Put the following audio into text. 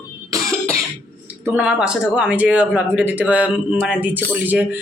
তোমরা আমার পাশে থাকো। আমি যে ভ্লগ ভিডিও দিতে মানে দিচ্ছে বললি যে।